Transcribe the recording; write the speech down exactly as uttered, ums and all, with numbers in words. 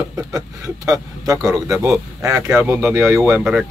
Takarok, de bo, el kell mondani a jó emberek.